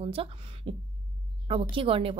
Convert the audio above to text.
हुन्छ। अब के गर्ने?